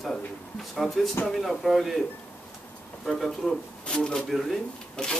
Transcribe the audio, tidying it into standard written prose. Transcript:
Соответственно, мы направили в прокуратуру города Берлин о том,